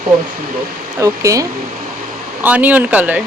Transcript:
অনেক সুন্দর। ওকে, onion colour.